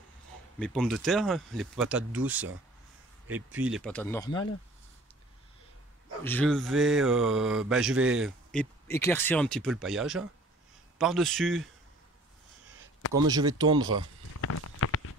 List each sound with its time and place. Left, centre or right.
0.6 s mantra: centre
3.5 s mantra: centre
6.2 s mantra: centre
13.1 s speech: centre
14.4 s a sound: left